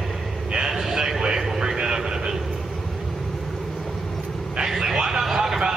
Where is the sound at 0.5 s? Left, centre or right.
Right.